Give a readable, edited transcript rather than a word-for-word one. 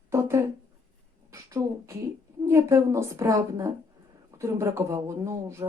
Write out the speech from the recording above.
To te pszczółki niepełnosprawne, którym brakowało nóżek.